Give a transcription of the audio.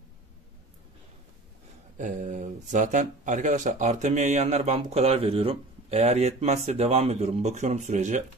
Zaten arkadaşlar Artemia yiyenler ben bu kadar veriyorum. Eğer yetmezse devam ediyorum. Bakıyorum sürece.